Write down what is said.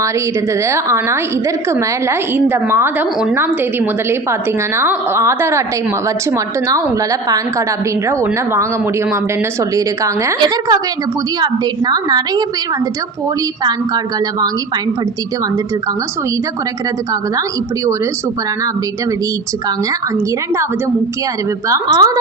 மாதிரி இருந்தது. ஆனால் இதற்கு மேலே இந்த மாதம் 1ஆம் தேதி முதலே பார்த்தீங்கன்னா ஆதார் அட்டை வச்சு மட்டும்தான் உங்களால் பேன் கார்டு அப்படின்ற ஒன்றை வாங்க முடியும் அப்படின்னு சொல்லியிருக்காங்க. எதற்காக இந்த புதிய அப்டேட்னா, நிறைய பேர் வந்துட்டு போலி பேன் கார்டுகளை வாங்கி பயன்படுத்திட்டு வந்துட்டு இருக்காங்க. ஸோ இதை குறைக்கிறதுக்காக தான் இப்படி ஒரு சூப்பரான அப்டேட்டை வெளியிட்டிருக்காங்க. அண்ட் இரண்டாவது முக்கிய அறிவிப்பா, ஆதார்.